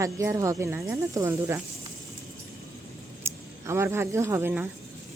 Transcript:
ভাগ্যে আর হবে না, জানো তো বন্ধুরা, আমার ভাগ্যে হবে না।